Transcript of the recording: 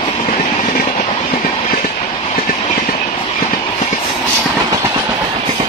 (no speech)